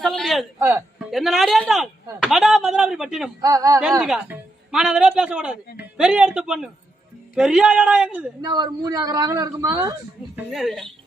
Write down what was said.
சொல்ல முடியாது. எந்த நாடு என்றால் வடா மதுராபுரி பட்டினம். தெரிஞ்சுக்க, மாணவரே பேசக்கூடாது. பெரிய இடத்து பொண்ணு, பெரிய இடம் எங்களுது. என்ன ஒரு 3 ஏக்கராங்களா இருக்குமா? என்னது?